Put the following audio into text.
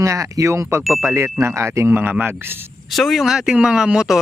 Nga yung pagpapalit ng ating mga mags. So yung ating mga motor